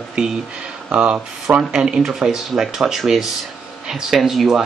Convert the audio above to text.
The front end interface like TouchWiz, SenseUI.